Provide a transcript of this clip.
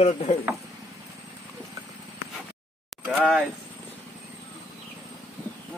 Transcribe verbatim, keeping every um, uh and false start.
Guys.